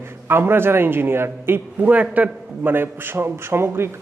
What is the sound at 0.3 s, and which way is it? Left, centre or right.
A man's voice, right.